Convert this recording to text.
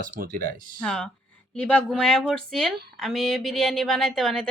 Basmati rice. হ্যাঁ, লিবা ঘুমায়া পড়ছিল, আমি বিরিয়ানি বানাইতে বানাইতে।